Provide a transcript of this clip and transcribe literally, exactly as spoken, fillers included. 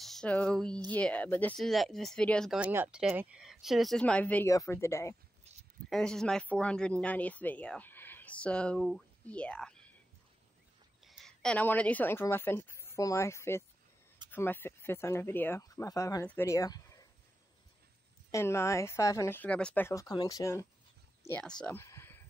So yeah, but this is this video is going up today. So this is my video for the day. And this is my four hundred ninetieth video. So yeah. And I wanna do something for my fin for my fifth for my fifth hundred video, for my five hundredth video. And my five hundred subscriber special is coming soon. Yeah, so.